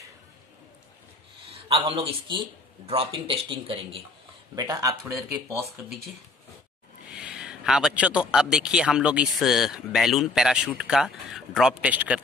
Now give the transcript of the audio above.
अब हम लोग इसकी ड्रॉपिंग टेस्टिंग करेंगे। बेटा आप थोड़ी देर के पॉज कर दीजिए। हाँ बच्चों, तो अब देखिए हम लोग इस बैलून पैराशूट का ड्रॉप टेस्ट करते।